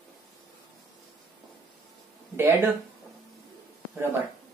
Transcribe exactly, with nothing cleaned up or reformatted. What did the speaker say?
Dead rubber.